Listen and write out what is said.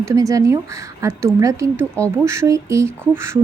মাধ্যমে জানিও। আর তোমরা কিন্তু অবশ্যই এই খুব।